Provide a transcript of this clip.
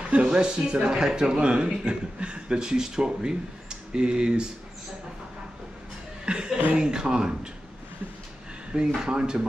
The lessons that I had to learn that she's taught me is being kind. Being kind to